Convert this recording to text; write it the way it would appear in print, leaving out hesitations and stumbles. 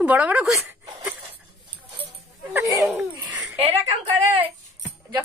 বড় বড় এরকম করে।